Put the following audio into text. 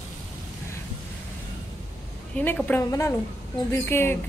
ये ना कपड़ा मैं बना लूँ, वो भी के।